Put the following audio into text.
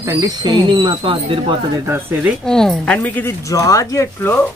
అండి. షైనింగ్ మాత్రం అదిరిపోతుంది డ్రెస్ ఇది. అండ్ మీకు ఇది జార్జెట్ లో.